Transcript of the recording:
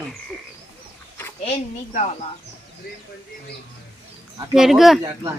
ఏం నీకు కావాలా? జరుగు.